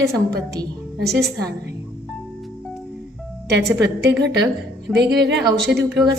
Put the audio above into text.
संपत्ती असे स्थान आहे. त्याचे प्रत्येक घटक वेगवेगळ्या औषधी उपयोगासाठी.